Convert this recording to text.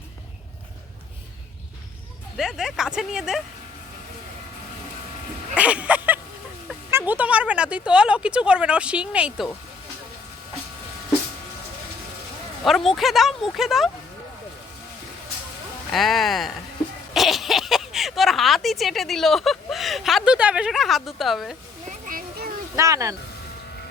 দে দে, কাছে নিয়ে দে। না, গুঁতো মারবে না, তুই তোল, ও কিছু করবে না, ওর শিং নেই তো। ওর মুখে দাও, মুখে দাও। হ্যাঁ, তোর হাতই চেটে দিল। হাত ধুতে হবে সেটা, হাত ধুতে হবে। না না না।